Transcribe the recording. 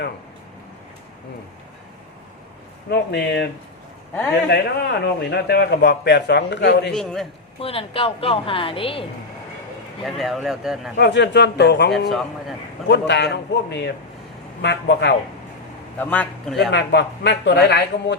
น้อง นกนี่ เป็นไดเนาะ นกนี่เนาะ แต่ว่าก็บอก 82 คือเก่าดิ วิ่งเลย มื้อนั้น 995 ดิ อยากแล้ว แล้วแต่นั่น ความเชื่อส่วนตัวของ 82 ว่าซั่น คุณตาน้องภูมินี่มักบ่เก้า ก็มักนั่นแหละ มักบ่ มักตัวใดหลายกว่าหมู่